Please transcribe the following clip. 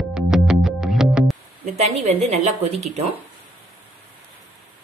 இந்த தண்ணி வந்து நல்லா கொதிக்கிட்டோம்.